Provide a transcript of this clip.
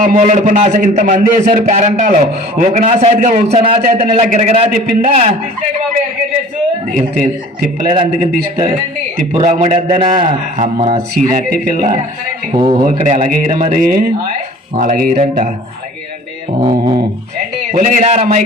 మూలడుపు నాస ఇంతమంది వేశారు పేరంటాలు. ఒక నా చేతిగా ఒకసారి నా చేతని ఇలా గిరగిరా తిప్పిందా? తిప్పలేదు, అందుకని దిష్టి తిప్పు రాకమంటే అద్దనా అమ్మ నా సీనట్టి పిల్ల. ఓహో, ఇక్కడ ఎలాగే మరి? అలాగే ఇరంట. ఓహో, ఇలా రమ్మ.